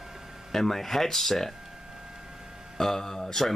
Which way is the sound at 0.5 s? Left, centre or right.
Centre.